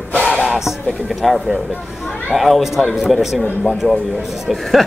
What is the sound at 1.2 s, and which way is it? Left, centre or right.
A man's voice, centre.